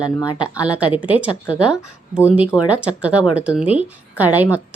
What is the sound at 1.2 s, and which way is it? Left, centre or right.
Speech, centre.